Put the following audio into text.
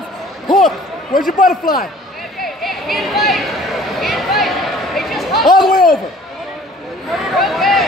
Hook. Where's your butterfly? All the way over.